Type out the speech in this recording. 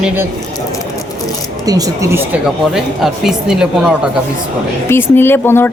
নিলে 330 টাকা পড়ে, আর পিস নিলে 15 টাকা পিস পড়ে। পিস নিলে 15।